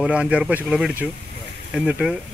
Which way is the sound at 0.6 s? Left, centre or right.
Centre.